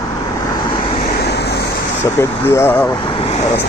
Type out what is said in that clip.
सफेद दिया.